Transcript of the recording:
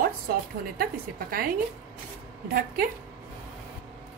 और सॉफ्ट होने तक इसे पकाएंगे ढक के।